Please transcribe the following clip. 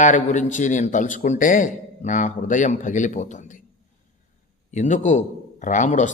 గురించి నేను తలుచుకుంటే నా హృదయం పగిలిపోతుంది. ఎందుకు? రాముడు.